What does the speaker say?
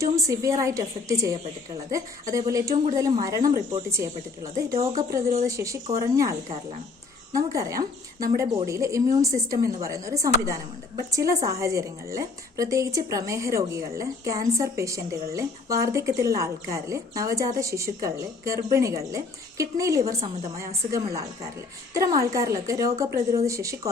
ഏറ്റവും സിവിയറായിട്ട് എഫക്റ്റ് ചെയ്യപ്പെട്ടിട്ടുള്ളത്, അതേപോലെ ഏറ്റവും കൂടുതൽ മരണം റിപ്പോർട്ട് ചെയ്യപ്പെട്ടിട്ടുള്ളത് രോഗപ്രതിരോധ ശേഷി കുറഞ്ഞ ആൾക്കാരിലാണ്. നമുക്കറിയാം, നമ്മുടെ ബോഡിയിൽ ഇമ്മ്യൂൺ സിസ്റ്റം എന്ന് പറയുന്ന ഒരു സംവിധാനമുണ്ട്. ബട്ട് ചില സാഹചര്യങ്ങളിൽ, പ്രത്യേകിച്ച് പ്രമേഹ രോഗികളിൽ, ക്യാൻസർ പേഷ്യൻറ്റുകളിൽ, വാർദ്ധക്യത്തിലുള്ള ആൾക്കാരിൽ, നവജാത ശിശുക്കളിൽ, ഗർഭിണികളിൽ, കിഡ്നി ലിവർ സംബന്ധമായ അസുഖമുള്ള ആൾക്കാരിൽ, ഇത്തരം ആൾക്കാരിലൊക്കെ രോഗപ്രതിരോധ ശേഷി